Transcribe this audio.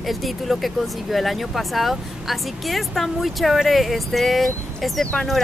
El título que consiguió el año pasado. Así que está muy chévere este panorama.